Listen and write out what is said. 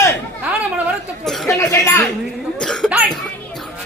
நானும் மன வருத்தத்தோடு என்ன செய்தாய்? டேய்.